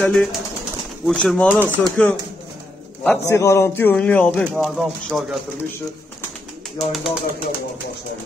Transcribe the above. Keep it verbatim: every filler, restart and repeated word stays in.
Uçurmalık, sökük. Hepsi garanti oynuyor abi. Muazzam kuşlar getirmişiz. Yayında bekliyorum arkadaşlar.